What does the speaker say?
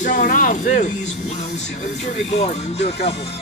Showing off too. Let's get recording. We'll do a couple.